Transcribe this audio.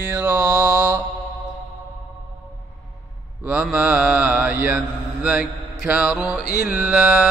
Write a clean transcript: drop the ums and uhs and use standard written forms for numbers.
وما يذكر إلا.